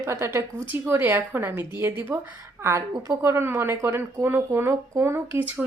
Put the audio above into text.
পাতাটা কুচি করে এখন আমি দিয়ে দিব। আর উপকরণ মনে করেন কোনো কিছু।